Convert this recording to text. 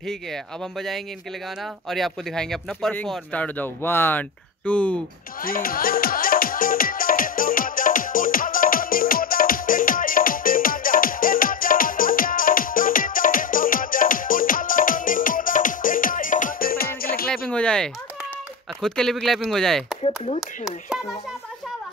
ठीक है, अब हम बजाएंगे इनके लिए गाना और ये आपको दिखाएंगे अपना परफॉर्मेंस। स्टार्ट हो जाओ, 1 2 3। इनके लिए क्लैपिंग हो जाए और खुद के लिए भी क्लैपिंग हो जाए।